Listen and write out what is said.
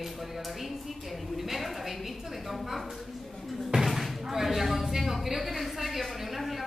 El Código Da Vinci, que es el primero, ¿lo habéis visto? De Tom Hanks. Pues le aconsejo, creo que en el site voy a poner una relación.